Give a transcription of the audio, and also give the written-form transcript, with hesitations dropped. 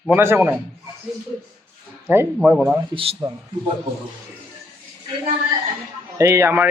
বনাইছে কোনে? এই মই বনোৱা নাই, কৃষ্ণ। এই আমাৰ।